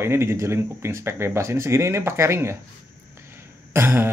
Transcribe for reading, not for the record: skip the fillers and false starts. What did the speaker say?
Ini dijejelin kuping spek bebas ini segini, ini pakai ring ya.